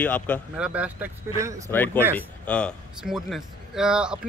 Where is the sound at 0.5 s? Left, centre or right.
Centre.